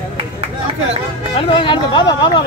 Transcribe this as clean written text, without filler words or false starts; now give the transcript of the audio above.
அடுத்து வாங்க, அடுத்து பாபா பாபா.